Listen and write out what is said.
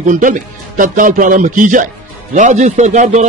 Quintal में तत्काल प्रारंभ की जाए। राज्य सरकार द्वारा।